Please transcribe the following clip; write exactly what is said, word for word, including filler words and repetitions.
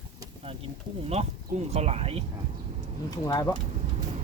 หากินกุ้งเนาะกุ้งเขาหลาย มันทุ่งหลายบ่